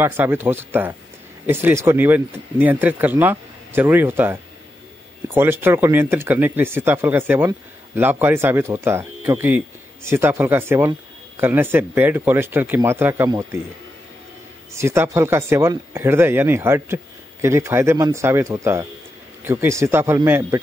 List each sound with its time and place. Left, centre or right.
0.0 s speech: centre
14.7 s speech: centre